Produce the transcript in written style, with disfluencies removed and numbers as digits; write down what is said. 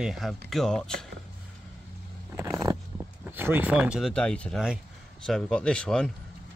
We have got three finds of the day today. So we've got this one.